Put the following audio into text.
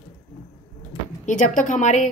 ये जब तक हमारे